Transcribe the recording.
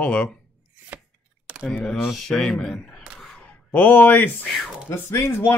Hello. And another Shaymin. Boys! This means one.